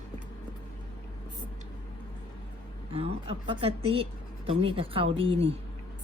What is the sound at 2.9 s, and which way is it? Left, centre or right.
A woman's voice, right.